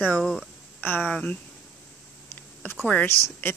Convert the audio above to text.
So, of course, if